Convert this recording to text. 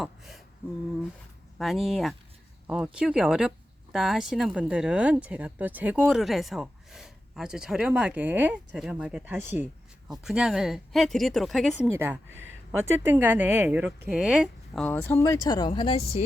많이 키우기 어렵다 하시는 분들은 제가 또 재고를 해서 아주 저렴하게 다시 분양을 해 드리도록 하겠습니다. 어쨌든 간에 이렇게 선물처럼 하나씩.